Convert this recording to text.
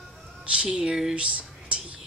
Cheers to you.